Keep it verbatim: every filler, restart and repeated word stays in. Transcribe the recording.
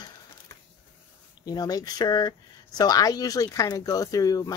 You know, make sure. So I usually kind of go through my